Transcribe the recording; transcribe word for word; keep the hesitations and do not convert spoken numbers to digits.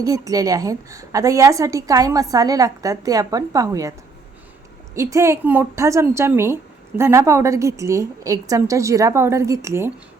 घेतलेले आहेत. आता यासाठी काय मसाले लागतात ते आपण पाहूयात. इथे एक मोठा चमचा मी धना पावडर घेतली, एक चमचा जिरा पावडर घेतली.